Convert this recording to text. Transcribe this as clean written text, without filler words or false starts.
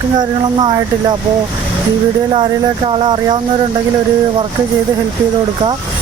കാര്യങ്ങളൊന്നും ആയിട്ടില്ല. അപ്പോൾ ഈ വീഡിയോയിൽ ആരെങ്കിലുമൊക്കെ ആളെ അറിയാവുന്നവരുണ്ടെങ്കിൽ ഒരു വർക്ക് ചെയ്ത് ഹെൽപ്പ് ചെയ്ത് കൊടുക്കുക.